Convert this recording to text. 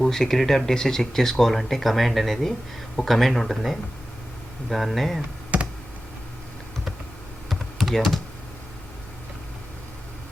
Security updates check చేసుకోవాలంటే command అనేది ఒక కమాండ్ ఉంటుంది. దాన్నే ఎం.